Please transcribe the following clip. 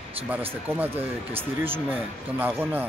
Συμπαραστεκόμαστε και στηρίζουμε τον αγώνα.